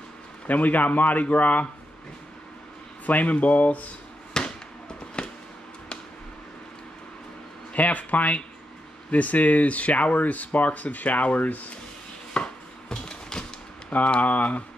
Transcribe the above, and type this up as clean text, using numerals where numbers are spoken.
Then we got Mardi Gras, Flaming Balls, half pint. This is Showers, Sparks of Showers.